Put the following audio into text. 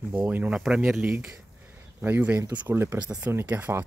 Boh, in una Premier League la Juventus con le prestazioni che ha fatto.